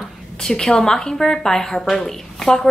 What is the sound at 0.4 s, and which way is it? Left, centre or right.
A woman's voice, centre.